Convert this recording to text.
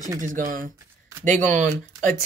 You just gonna, they gonna.